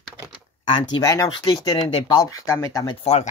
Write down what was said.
Anti-Venom sticht in den Baumstamm damit Vollgas.